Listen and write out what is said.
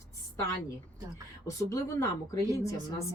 стані. Особливо нам, українцям, у нас.